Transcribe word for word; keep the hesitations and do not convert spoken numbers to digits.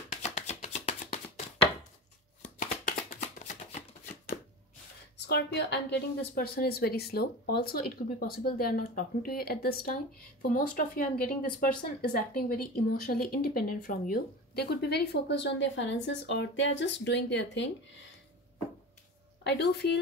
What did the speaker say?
Scorpio, I'm getting this person is very slow. Also, it could be possible they are not talking to you at this time. For most of you, I'm getting this person is acting very emotionally independent from you. They could be very focused on their finances, or they are just doing their thing. I do feel